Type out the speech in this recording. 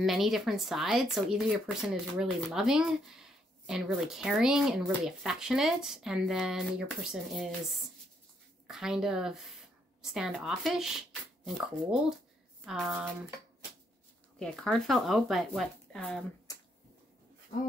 Many different sides. So either your person is really loving and really caring and really affectionate, and then your person is kind of standoffish and cold. Okay, a card fell out, but what, oh,